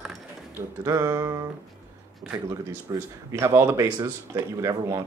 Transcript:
Da, da, da. We'll take a look at these sprues. You have all the bases that you would ever want.